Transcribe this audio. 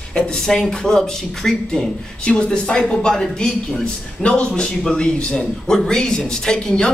At the same club she creeped in. She was discipled by the deacons, knows what she believes in, with reasons, taking young.